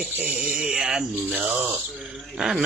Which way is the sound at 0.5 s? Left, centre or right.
Right.